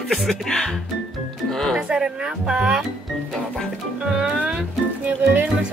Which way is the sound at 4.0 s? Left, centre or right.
Centre.